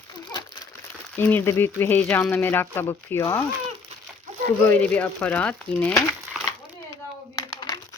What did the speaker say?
Emir de büyük bir heyecanla, merakla bakıyor. Bu böyle bir aparat yine. O ne daha o büyük olan?